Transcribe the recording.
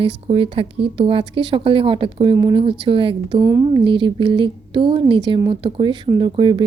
করে থাকি। তো আজকে সকালে হঠাৎ করে মনে হচ্ছিল একদম নিরিবিলি একটু নিজের মতো করে সুন্দর করে।